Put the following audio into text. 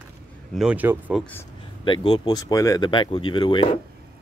No joke, folks. That goalpost spoiler at the back will give it away.